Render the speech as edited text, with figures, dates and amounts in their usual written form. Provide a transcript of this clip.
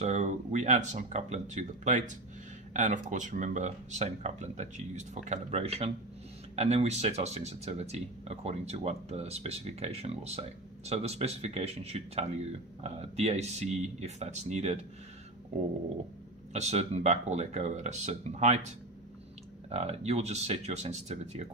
So we add some couplant to the plate, and of course remember, same couplant that you used for calibration. And then we set our sensitivity according to what the specification will say. So the specification should tell you DAC if that's needed, or a certain backwall echo at a certain height. You will just set your sensitivity.